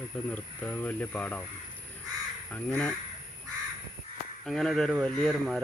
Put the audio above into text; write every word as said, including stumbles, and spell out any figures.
ഒക്കെ നിർത്താൻ വലിയ പാടാവും. അങ്ങനെ അങ്ങനെ ഇതൊരു വലിയൊരു മരം.